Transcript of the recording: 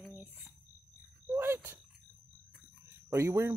What? Are you wearing